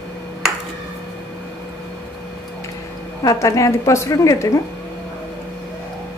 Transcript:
हाताने आधी पसरून घेते मी.